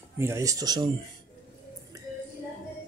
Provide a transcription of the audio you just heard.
Mira, estos son.